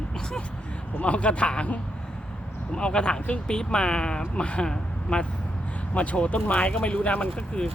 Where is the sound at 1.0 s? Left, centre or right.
Left.